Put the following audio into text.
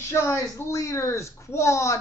Franchise Leaders Quad.